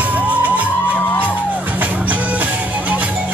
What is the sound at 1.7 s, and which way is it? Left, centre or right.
Music, right.